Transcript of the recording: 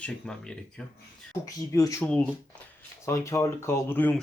Çekmem gerekiyor. Çok iyi bir açı buldum. Sanki ağırlık kaldırıyormuş.